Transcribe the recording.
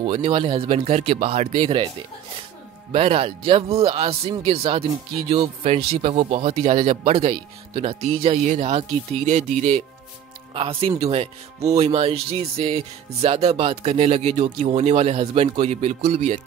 होने वाले हस्बैंड घर के बाहर देख रहे थे। बहरहाल जब आसिम के साथ इनकी जो फ्रेंडशिप है वो बहुत ही ज़्यादा जब बढ़ गई तो नतीजा ये रहा कि धीरे धीरे आसिम जो है वो हिमांशी से ज़्यादा बात करने लगे, जो कि होने वाले हस्बैंड को ये बिल्कुल भी।